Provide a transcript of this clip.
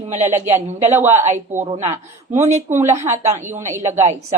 Malalagyan. Yung dalawa ay puro na. Ngunit kung lahat ang iyong nailagay sa